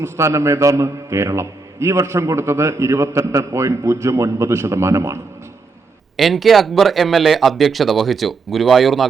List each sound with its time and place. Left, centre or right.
0.0 s a man's voice: right
6.1 s speech: centre